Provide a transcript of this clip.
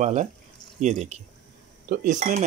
वाला है, ये देखिए। तो इसमें।